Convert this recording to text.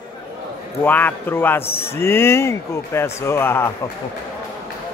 4-5, pessoal.